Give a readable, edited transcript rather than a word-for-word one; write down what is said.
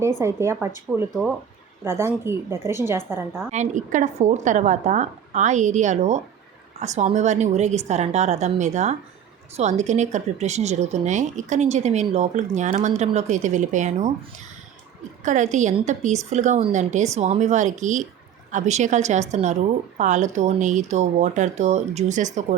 Days అయితే ఆ పచ్చి పూలతో రథానికి డెకరేషన్ చేస్తారంట. అండ్ ఇక్కడ 4 తర్వాత ఆ ఏరియాలో ఆ స్వామివారిని ఊరేగిస్తారంట ఆ రథం మీద. సో అందుకనే ఇక్కడ ప్రిపరేషన్ జరుగుతున్నాయి. ఇక్కడ నుంచి అయితే నేను లోపల జ్ఞానమందిరంలోకి అయితే వెళ్ళిపోయాను. ఇక్కడైతే ఎంత పీస్ఫుల్గా ఉందంటే స్వామివారికి అభిషేకాలు చేస్తున్నారు, పాలతో, నెయ్యితో, వాటర్తో, జ్యూసెస్తో కూడా.